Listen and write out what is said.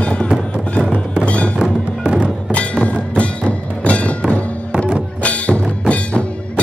(no speech)